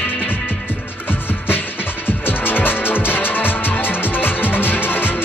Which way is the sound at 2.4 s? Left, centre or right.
Left.